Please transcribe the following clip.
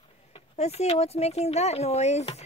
Let's see what's making that noise.